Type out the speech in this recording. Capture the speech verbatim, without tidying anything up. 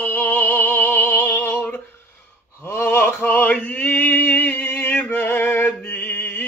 החיים.